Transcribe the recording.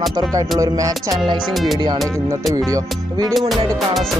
കാണാത്തവർക്കായിട്ടുള്ള ഒരു match analysing video ആണ് ഇന്നത്തെ വീഡിയോ. വീഡിയോ മുന്നോട്ട് കാണാൻ.